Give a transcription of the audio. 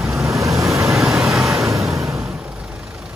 (no speech)